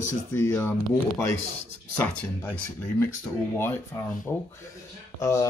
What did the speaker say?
This is the water-based satin, basically, mixed to all white, Farrow & Ball.